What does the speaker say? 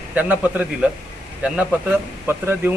त्यांना पत्र दिलं. त्यांना पत्र देऊन.